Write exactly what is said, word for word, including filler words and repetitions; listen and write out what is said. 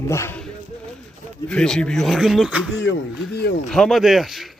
Feci bir yorgunluk. Gidiyorsun, gidiyorsun. Ama değer.